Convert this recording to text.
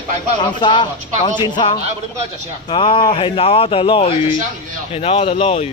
红沙、黄金鲳，然后很老的肉鱼，很老的肉鱼。